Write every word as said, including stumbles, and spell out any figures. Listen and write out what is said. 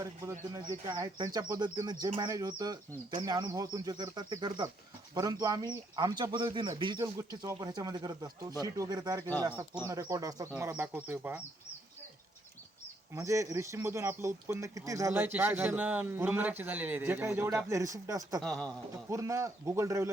पद्धतीने जे काय आहे, त्यांच्या पद्धतीने जे मॅनेज होतं, त्यांनी अनुभवातून जे करतात ते करतात. परंतु आम्ही आमच्या पद्धतीनं डिजिटल गोष्टीचा वापर ह्याच्यामध्ये करत असतो. शीट वगैरे तयार केलेले असतात, पूर्ण रेकॉर्ड असतात. तुम्हाला दाखवतोय पहा, म्हणजे रेशीम मधून आपलं उत्पन्न किती झालं, काय मुलाचे शिक्षण झालं, पूर्ण नंबरचे झालेले आहे. जे काही जेवढे आपले रिसिप्ट असतात हा हा हा ते पूर्ण गुगल ड्राईव्हला.